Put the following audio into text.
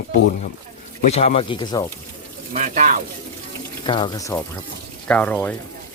ปูนครับ เมื่อเช้ามากี่กระสอบ มาเก้า 9กระสอบครับ900